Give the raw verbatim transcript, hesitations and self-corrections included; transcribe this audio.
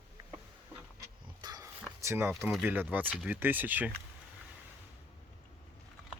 От. Ціна автомобіля двадцять дві тисячі.